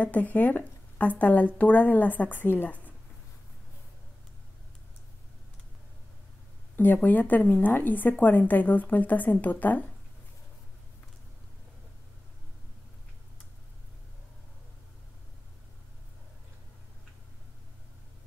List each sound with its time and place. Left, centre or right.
0.0 s a woman's voice: centre
6.8 s a woman's voice: left